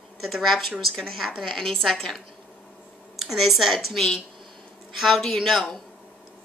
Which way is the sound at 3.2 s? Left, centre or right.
Centre.